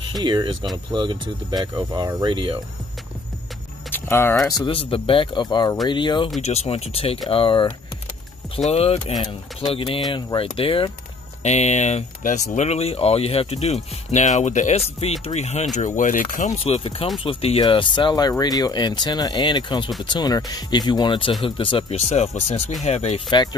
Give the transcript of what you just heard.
Here is going to plug into the back of our radio. All right, so this is the back of our radio. We just want to take our plug and plug it in right there. And that's literally all you have to do. Now with the SV300, what it comes with, it comes with the satellite radio antenna, and it comes with the tuner if you wanted to hook this up yourself. But since we have a factory